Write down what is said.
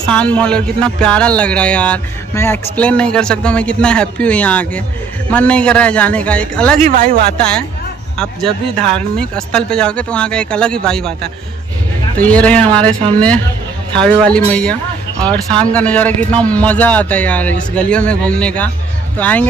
शांत माहौल और कितना प्यारा लग रहा है यार, मैं एक्सप्लेन नहीं कर सकता मैं कितना हैप्पी हूँ यहाँ आके। मन नहीं कर रहा है जाने का, एक अलग ही वाइब आता है। आप जब भी धार्मिक स्थल पे जाओगे तो वहाँ का एक अलग ही वाइब आता है। तो ये रहे हमारे सामने थावे वाली मैया, और शाम का नज़ारा कितना मज़ा आता है यार इस गलियों में घूमने का। तो आएंगे।